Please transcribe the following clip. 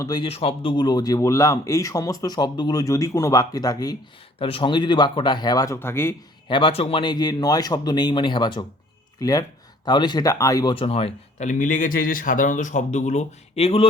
এই যে শব্দগুলো যে বললাম, এই সমস্ত শব্দগুলো যদি কোনো বাক্যে থাকে, তাহলে সঙ্গে যদি বাক্যটা হ্যাবাচক থাকে, হ্যাবাচক মানে যে নয় শব্দ নেই মানে হ্যাবাচক, ক্লিয়ার? তাহলে সেটা আই বচন হয়। তাহলে মিলে গেছে এই যে সাধারণত শব্দগুলো, এগুলো।